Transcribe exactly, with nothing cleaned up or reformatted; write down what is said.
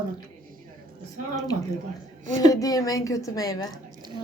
Sen alma dedi. Bu yediğim en kötü meyve.